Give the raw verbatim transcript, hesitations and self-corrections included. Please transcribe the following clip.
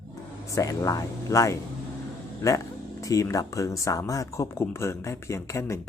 แสนไร่ และทีมดับเพลิงสามารถควบคุมเพลิงได้เพียงแค่ หนึ่ง